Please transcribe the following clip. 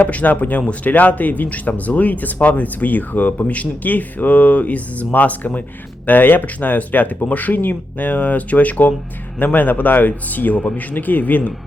Я починаю по ньому стріляти, він щось там злиться, спавнить своїх помічників із масками. Я починаю стріляти по машині з чувачком. На мене нападають всі його помічники, він.